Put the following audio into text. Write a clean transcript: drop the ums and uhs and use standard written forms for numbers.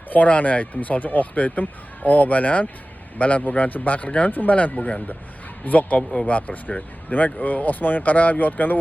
Qorani aytdim, misol uchun, oqni aytdim. O baland, baland bo'lgani uchun, baqirgani uchun baland bo'lganda uzoqqa baqirish kerak. Demak, osmonga qarab yotganda.